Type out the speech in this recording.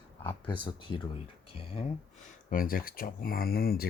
앞에서 뒤로 이렇게. 이제 조그마한 이제.